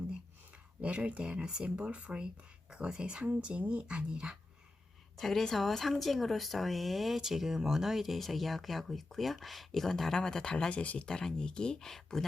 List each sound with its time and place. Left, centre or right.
0.8 s speech: centre
5.1 s speech: centre